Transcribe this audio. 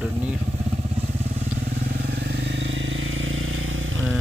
Underneath.